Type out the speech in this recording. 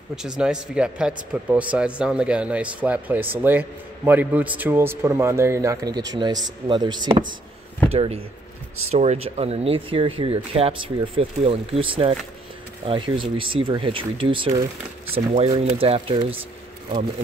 which is nice. If you got pets, put both sides down. They got a nice flat place to lay. Muddy boots, tools, put them on there. You're not going to get your nice leather seats dirty. Storage underneath here. Here are your caps for your fifth wheel and gooseneck. Here's a receiver hitch reducer, some wiring adapters.